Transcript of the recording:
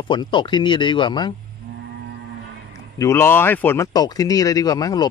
ฝนตกที่นี่เลยดีกว่ามั้ง อยู่รอให้ฝนมันตกที่นี่เลยดีกว่ามั้งหลบ